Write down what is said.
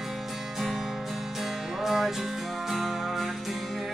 Would you find me?